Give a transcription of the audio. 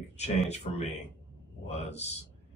Change for me was